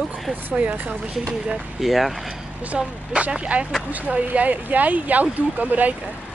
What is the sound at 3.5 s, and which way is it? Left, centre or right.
Speech, right.